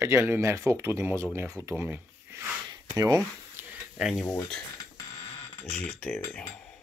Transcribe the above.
Egyenlő, mert fog tudni mozogni a futómű. Jó? Ennyi volt. Zsír TV.